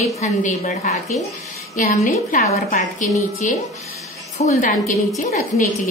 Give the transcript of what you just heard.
फंदे बढ़ा के ये हमने फ्लावर पाट के नीचे, फूलदान के नीचे रखने के लिए।